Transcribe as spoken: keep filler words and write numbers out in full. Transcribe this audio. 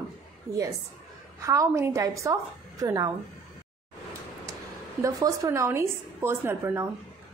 Yes. How many types of pronoun? The first pronoun is personal pronoun.